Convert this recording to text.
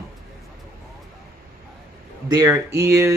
There is.